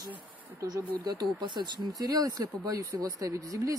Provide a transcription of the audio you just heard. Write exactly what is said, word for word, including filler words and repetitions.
Это уже будет готовый посадочный материал, если я побоюсь его оставить в земле.